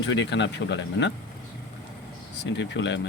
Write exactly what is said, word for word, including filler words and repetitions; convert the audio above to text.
ထွေးလေးခဏဖြုတ်လိုက်မယ်နော်။ စင်ထွေးဖြုတ်လိုက်မယ်။